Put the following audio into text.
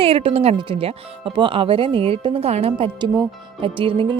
നേരിട്ടൊന്നും കണ്ടിട്ടില്ല. അപ്പോൾ അവരെ നേരിട്ടൊന്ന് കാണാൻ പറ്റുമോ, പറ്റിയിരുന്നെങ്കിൽ.